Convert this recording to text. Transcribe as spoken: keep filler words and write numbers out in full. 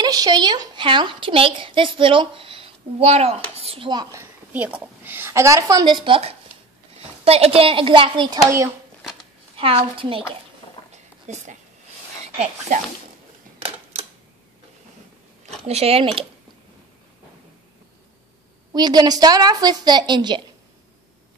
I'm going to show you how to make this little water swamp vehicle. I got it from this book, but it didn't exactly tell you how to make it. This thing. Okay, so I'm going to show you how to make it. We're going to start off with the engine.